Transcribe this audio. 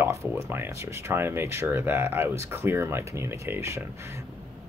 Thoughtful with my answers, trying to make sure that I was clear in my communication.